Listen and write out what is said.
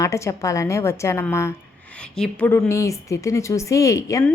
మాట చెప్పాలనే వచ్చానమ్మా. ఇప్పుడు నీ స్థితిని చూసి.